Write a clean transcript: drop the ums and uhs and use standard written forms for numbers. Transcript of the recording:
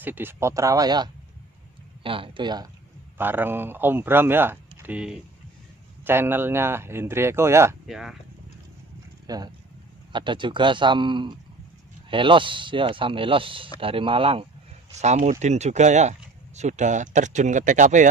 Di spot rawa ya. Ya, itu ya. Bareng Om Bram ya di channelnya Hendri Eko ya. Ya. Ya. Ada juga Sam Helos ya, Sam Helos dari Malang. Samudin juga ya, sudah terjun ke TKP ya.